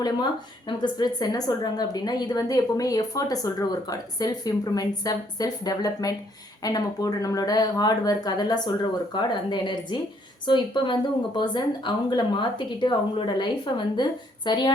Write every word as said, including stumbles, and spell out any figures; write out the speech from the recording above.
மூலமா நமக்கு ஸ்பிரிட்ஸ் என்ன சொல்கிறாங்க அப்படின்னா, இது வந்து எப்போவுமே எஃபர்ட்டை சொல்கிற ஒரு card. Self improvement, self self development and நம்ம போடுற நம்மளோட ஹார்ட் ஒர்க், அதெல்லாம் சொல்கிற ஒரு கார்டு அந்த எனர்ஜி. ஸோ இப்போ வந்து உங்கள் பர்சன் அவங்கள மாற்றிக்கிட்டு அவங்களோட லைஃப்பை வந்து சரியான.